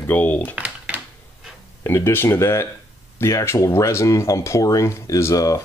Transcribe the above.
Gold. In addition to that, the actual resin I'm pouring is